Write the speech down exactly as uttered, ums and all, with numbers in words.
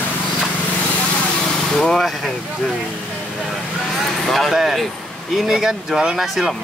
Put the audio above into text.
Waduh. Kapten, ini kan jual nasi lemak.